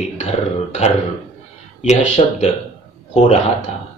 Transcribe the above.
घर घर यह शब्द हो रहा था।